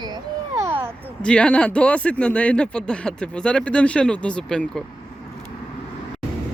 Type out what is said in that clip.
Діана, досить на неї нападати, бо зараз підемо ще на одну зупинку.